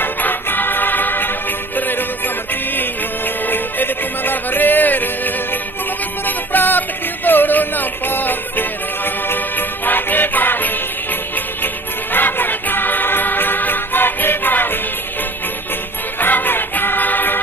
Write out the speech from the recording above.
Terreiro de São Martinho, hei de te mandar varrer uma vassoura de prata que de ouro não pode ser. Aqui para ali, lá para cá, aqui para ali, lá para cá.